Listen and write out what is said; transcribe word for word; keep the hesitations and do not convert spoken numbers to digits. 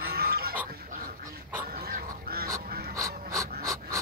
(no speech)